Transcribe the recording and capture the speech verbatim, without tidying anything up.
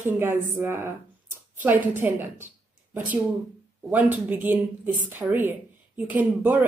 As a flight attendant, but you want to begin this career, you can borrow.